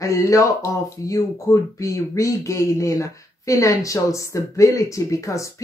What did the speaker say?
A lot of you could be regaining financial stability because